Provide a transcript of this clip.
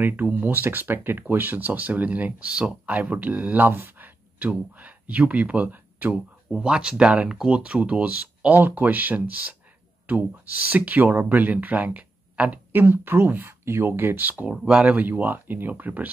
22 most expected questions of civil engineering. So I would love to you people to watch that and go through those all questions to secure a brilliant rank and improve your GATE score wherever you are in your preparation.